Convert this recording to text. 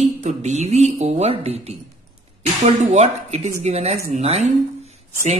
तो dv over dt equal to what? It is given as 9 cm.